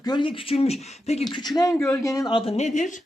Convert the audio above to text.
Gölge küçülmüş. Peki küçülen gölgenin adı nedir?